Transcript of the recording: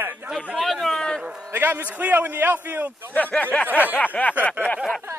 They got Miss Cleo in the outfield.